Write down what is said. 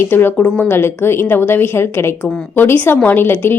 வைத்துள்ள குடும்பங்களுக்கு இந்த உதவிகள் கிடைக்கும். ஒடிசா மாநிலத்தில்